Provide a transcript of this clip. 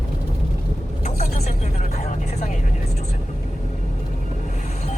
똑같은 샘플들을 다양하게 세상에 이런 일에서 줬어요.